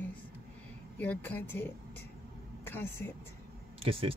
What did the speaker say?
Your content. Consent.